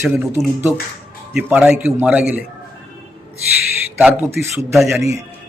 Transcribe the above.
সঙ্গে নতুন উদ্যোগ যে পাড়ায় কেউ মারা গেলে তার প্রতি শ্রদ্ধা জানিয়ে।